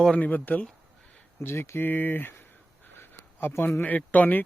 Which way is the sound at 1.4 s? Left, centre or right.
Left.